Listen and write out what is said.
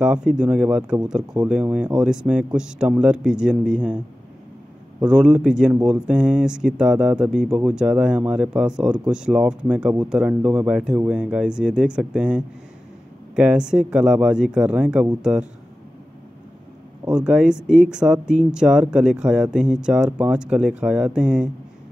काफ़ी दिनों के बाद कबूतर खोले हुए हैं और इसमें कुछ टम्बलर पिजियन भी हैं, रोलर पिजियन बोलते हैं। इसकी तादाद अभी बहुत ज़्यादा है हमारे पास और कुछ लॉफ्ट में कबूतर अंडों में बैठे हुए हैं। गाइस ये देख सकते हैं कैसे कलाबाजी कर रहे हैं कबूतर। और गाइस एक साथ 3-4 कले खा जाते हैं, 4-5 कले खा जाते हैं।